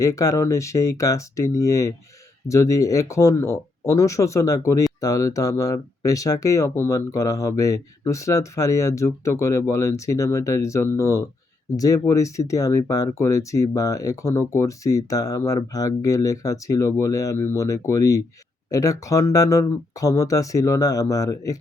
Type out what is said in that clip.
এ কারণে সেই কাজটি নিয়ে যদি এখন অনুশোচনা করি, তাহলে তো আমার পেশাকেই অপমান করা হবে। নুসরাত ফারিয়া যুক্ত করে বলেন, সিনেমাটির জন্য যে পরিস্থিতি আমি পার করেছি বা এখনো করছি তা আমার ভাগ্যে লেখা ছিল বলে আমি মনে করি। এটা খণ্ডানোর ক্ষমতা ছিল না আমার।